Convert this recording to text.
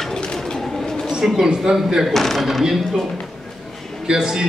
Su constante acompañamiento, que ha sido